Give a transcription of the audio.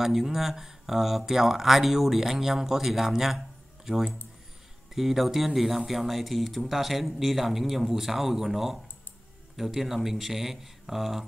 Những kèo IDO để anh em có thể làm nha. Rồi thì đầu tiên để làm kèo này thì chúng ta sẽ đi làm những nhiệm vụ xã hội của nó. Đầu tiên là mình sẽ